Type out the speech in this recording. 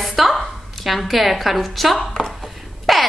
Questo, che anche è caruccio.